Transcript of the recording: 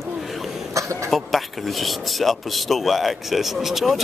Bob Bakker has just set up a stall at Access. He's charging.